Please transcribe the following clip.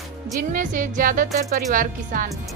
जिनमें से ज्यादातर परिवार किसान हैं।